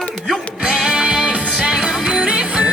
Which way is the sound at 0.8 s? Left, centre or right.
Right.